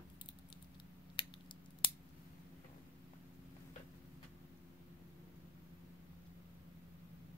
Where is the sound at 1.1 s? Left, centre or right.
Centre.